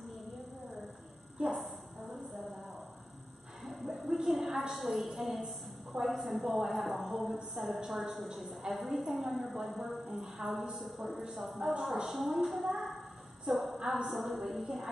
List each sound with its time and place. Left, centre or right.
1.4 s a woman's voice: right
3.6 s a sound: centre
6.7 s a woman's voice: centre